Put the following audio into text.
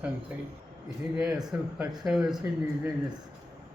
सांगता येईल. हे काय असं पक्षावरचे निर्णय नसतात.